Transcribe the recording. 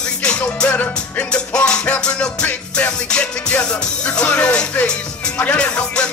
Get no better. In the park, having a big family get together. The good old days. I can't help.